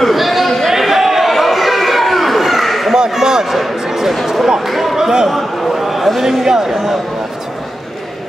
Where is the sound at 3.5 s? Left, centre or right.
Centre.